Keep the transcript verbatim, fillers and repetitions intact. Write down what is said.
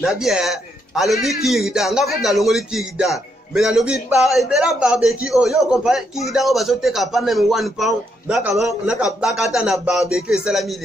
Na bien alobi kirida, nga kutu nalongoli kirida, mais nalobi ebela barbecue oyo yo compare kirida oyo bazoteka pas même one pound naka bakata na barbecue esalami.